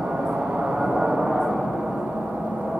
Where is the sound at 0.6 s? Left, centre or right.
Centre.